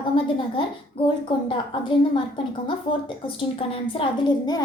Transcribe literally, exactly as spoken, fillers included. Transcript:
அகமது நகர், கோல்கொண்டா, அதுலேருந்து மார்க் பண்ணிக்கோங்க. Fourth கொஸ்டினுக்கான answer அதிலிருந்து.